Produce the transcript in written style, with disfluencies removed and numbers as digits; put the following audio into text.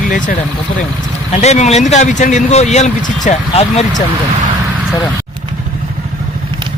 లేచాడు ఆయన గొప్పదేమో. అంటే మిమ్మల్ని ఎందుకు ఆపిచ్చారండి? ఎందుకో ఇయ్యాలని పిచ్చి ఇచ్చా, ఆపి మరి ఇచ్చా అందుకని. సరే.